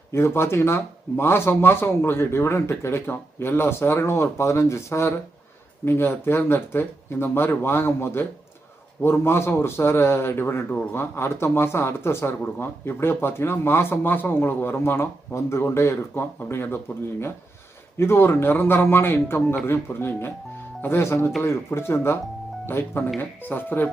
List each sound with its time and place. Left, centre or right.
0.1 s a man's voice: left